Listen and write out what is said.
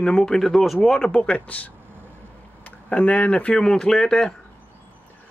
Them up into those water buckets. And then a few months later,